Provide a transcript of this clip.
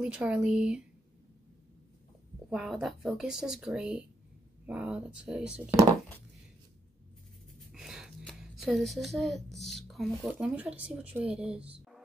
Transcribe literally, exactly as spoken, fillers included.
Charlie. Wow, that focus is great. Wow, that's really so cute. So this is its comic book. Let me try to see which way it is.